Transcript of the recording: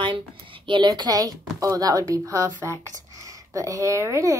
Yellow clay, oh, that would be perfect. But here it